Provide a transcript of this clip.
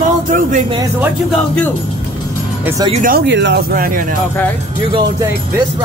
On through, big man. So what you gonna do? And so you don't get lost around here now. Okay. You're gonna take this.